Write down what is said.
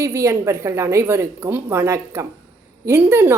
TV அன்பர்கள் அனைவருக்கும் வணக்கம். இந்த